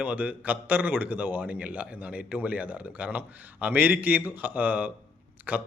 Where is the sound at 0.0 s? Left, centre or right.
Right.